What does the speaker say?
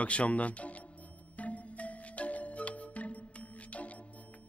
Akşamdan.